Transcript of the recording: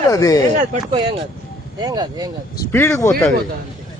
అది. ఏం కాదు, పట్టుకో, ఏం కాదు, ఏం కాదు, ఏం కాదు. స్పీడ్కి పోతుంది.